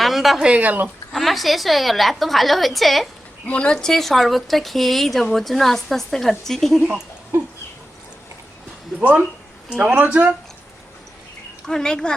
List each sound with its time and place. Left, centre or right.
0.0 s a sound: centre
0.4 s speech: right
1.1 s speech: centre
3.4 s speech: centre
9.0 s speech: right
9.6 s speech: centre
9.9 s speech: right
11.6 s speech: centre